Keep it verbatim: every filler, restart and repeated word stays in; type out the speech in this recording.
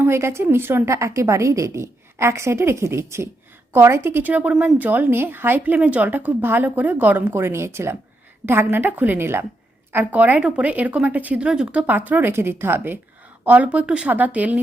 হয়ে গেছে, মিশ্রণটা একেবারেই রেডি। এক সাইডে রেখে দিচ্ছি। কড়াইতে কিছুটা পরিমাণ জল নিয়ে হাই ফ্লেমে জলটা খুব ভালো করে গরম করে নিয়েছিলাম। ঢাকনাটা খুলে নিলাম। আর কড়াইয়ের উপরে এরকম একটা ছিদ্রযুক্ত পাত্র রেখে দিতে হবে। অল্প একটু সাদা তেল।